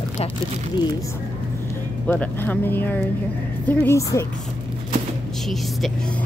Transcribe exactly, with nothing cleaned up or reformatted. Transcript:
A package of these. What? How many are in here? thirty-six cheese sticks.